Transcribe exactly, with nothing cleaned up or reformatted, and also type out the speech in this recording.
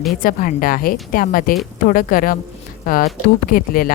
लोणीचं भांडं आहे, त्यामध्ये थोडं गरम तूप घेतलेलं.